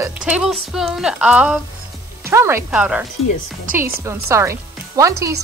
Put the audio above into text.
A tablespoon of turmeric powder. Teaspoon. Teaspoon, sorry. 1 teaspoon.